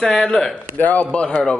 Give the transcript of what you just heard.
Saying? Look, they're all butthurt over.